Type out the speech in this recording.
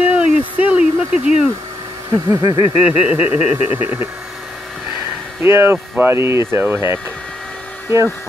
You silly, look at you. You're funny as oh heck. You're